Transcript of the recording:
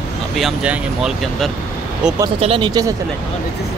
अभी हम जाएंगे मॉल के अंदर। ऊपर से चले, नीचे से चले? नीचे से।